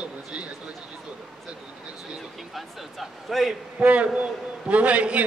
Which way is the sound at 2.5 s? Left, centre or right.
Centre.